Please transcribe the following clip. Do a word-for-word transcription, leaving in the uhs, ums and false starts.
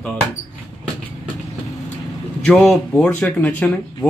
बता दूँ। जो बोर्ड से कनेक्शन है वो।